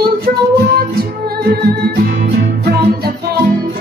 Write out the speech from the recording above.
Draw water from the fountain.